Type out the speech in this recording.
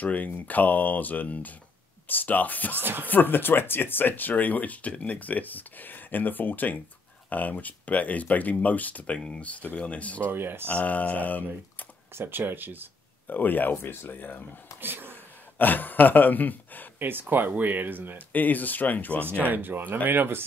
Cars and stuff from the 20th century, which didn't exist in the 14th, which is basically most things, to be honest. Well, yes, exactly. Except churches. Well, yeah, obviously. It's quite weird, isn't it? It is a strange one. It's a strange one. I mean, obviously.